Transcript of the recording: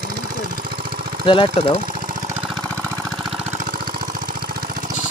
লাইটটা দাও।